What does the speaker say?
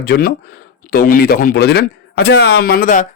জন্য। তো উনি তখন বলে দিলেন, আচ্ছা মান্নাদা।